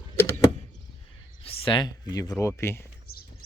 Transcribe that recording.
Все в Європі.